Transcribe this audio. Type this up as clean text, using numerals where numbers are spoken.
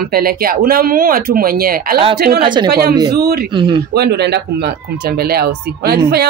Unampelekea, unamuua tu mwenyewe, alafu tena Acha unajifanya nikwambie. mzuri. Wewe ndio unaenda kumtembelea hosi, unajifanya.